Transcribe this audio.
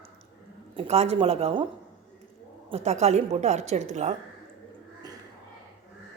காஞ்ச மிளகாவும் தக்காளியும் போட்டு அரைச்சி எடுத்துக்கலாம்.